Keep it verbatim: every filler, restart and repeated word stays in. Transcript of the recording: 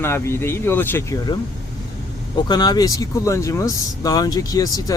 Abiyi değil, yolu çekiyorum. Okan abi eski kullanıcımız. Daha önce Kia Ceed.